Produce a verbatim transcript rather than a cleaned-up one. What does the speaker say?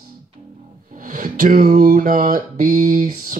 Do not be